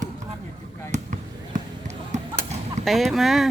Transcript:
เตะมา